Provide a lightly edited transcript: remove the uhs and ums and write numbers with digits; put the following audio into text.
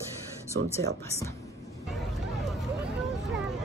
Sunce je opasno.